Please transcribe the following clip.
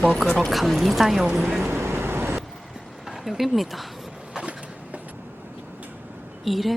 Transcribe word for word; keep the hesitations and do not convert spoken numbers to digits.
먹으러 갑니다요. 여기입니다. 이레.